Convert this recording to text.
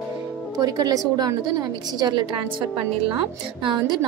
பொரிக்கடலை சூடானதும் நம்ம மிக்ஸி ஜாரில் ட்ரான்ஸ்ஃபர் பண்ணிடலாம். நான் வந்து